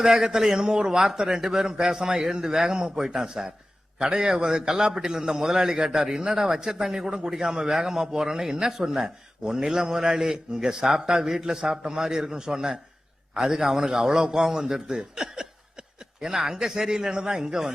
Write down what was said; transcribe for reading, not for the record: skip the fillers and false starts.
வேகத்துல என்னமோ ஒரு வார்த்தை ரெண்டு பேரும் பேசினா எழுந்து வேகமா போயிட்டான் சார். கடையை கல்லாப்பட்டியில இருந்த முதலாளி கேட்டார், என்னடா வச்ச தண்ணி கூட குடிக்காம வேகமா போறேன்னு என்ன சொன்ன? ஒன்னு இல்ல முதலாளி, இங்க சாப்பிட்டா வீட்டுல சாப்பிட்ட மாதிரி இருக்குன்னு சொன்னேன். அதுக்கு அவனுக்கு அவ்வளவு கோபம் வந்துடுது. ஏன்னா அங்க சரியில்லைன்னு தான் இங்க வந்து.